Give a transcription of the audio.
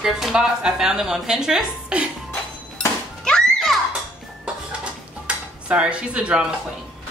Description box. I found them on Pinterest. Sorry, she's a drama queen.